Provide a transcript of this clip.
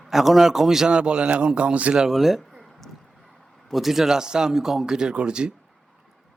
এখন আর কমিশনার বলেন, এখন কাউন্সিলর বলে। প্রতিটা রাস্তা আমি কংক্রিটের করেছি।